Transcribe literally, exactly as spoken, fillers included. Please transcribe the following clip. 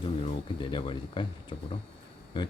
좀 이렇게 내려버릴까요? 이쪽으로.